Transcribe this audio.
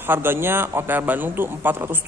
Harganya OTR Bandung tuh 400.